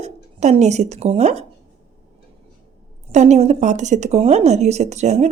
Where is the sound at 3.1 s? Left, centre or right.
Right.